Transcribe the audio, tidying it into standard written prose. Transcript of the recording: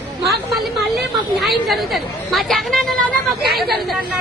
మాకు మళ్ళీ మళ్ళీ మాకు న్యాయం జరుగుతుంది. మా జగనన్నలోనే మాకు న్యాయం జరుగుతుంది.